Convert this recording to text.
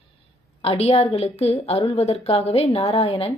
அடியார்களுக்கு அருள்வதற்காகவே நாராயணன்.